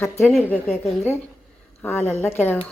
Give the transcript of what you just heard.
ಹತ್ತಿರನೇ ಇರಬೇಕು, ಯಾಕೆಂದರೆ ಹಾಲೆಲ್ಲ ಕೆಲವು.